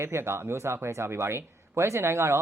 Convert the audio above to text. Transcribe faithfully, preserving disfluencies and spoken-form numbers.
ဖြတ်ကအမျိုးအစားခွဲခြားပေးပါတယ်။ပွဲစဉ်တိုင်းကတော့